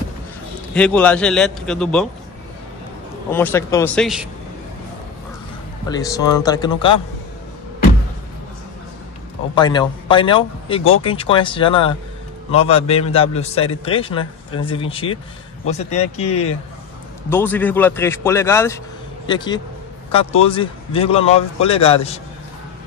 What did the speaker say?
Regulagem elétrica do banco. Vou mostrar aqui pra vocês. Olha isso, vou entrar aqui no carro. Olha o painel. Painel igual que a gente conhece já na nova BMW Série 3, né? 320i. Você tem aqui 12,3 polegadas e aqui 14,9 polegadas.